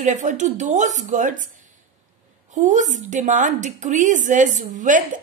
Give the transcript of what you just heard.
Refer to those goods whose demand decreases with